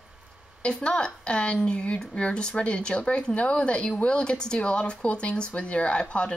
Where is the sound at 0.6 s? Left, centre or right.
Left.